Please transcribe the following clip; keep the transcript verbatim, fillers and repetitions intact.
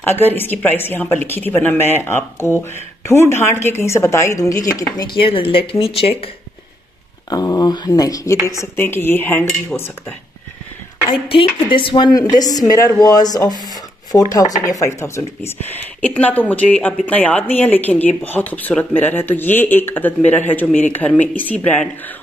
अगर इसकी प्राइस यहाँ पर लिखी थी, वरना मैं आपको ढूंढ ढांड के कहीं से बता ही दूंगी कि कितने की है। Let me check. नहीं, ये देख सकते हैं कि ये हैंग भी हो सकता है। I think this one, this mirror was of four thousand या five thousand rupees. इतना तो मुझे अब इतना याद नहीं है, लेकिन ये बहुत खूबसूरत मिरर है। तो ये एक अदद मिरर है जो मेरे घर में इसी ब्रांड।